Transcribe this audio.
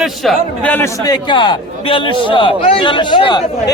4200 টাকা, 4200, 4200।